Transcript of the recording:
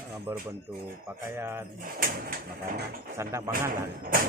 Berbentuk pakaian, makanan, sandang pangan lah.